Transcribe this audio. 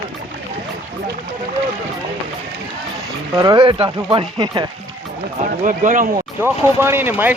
અરે, ટાઢું પાણી. ગરમ. ચોખ્ખું પાણી ને.